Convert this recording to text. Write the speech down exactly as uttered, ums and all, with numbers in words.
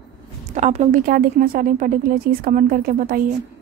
तो आप लोग भी क्या देखना चाह रहे हैं पर्टिकुलर चीज़ कमेंट करके बताइए।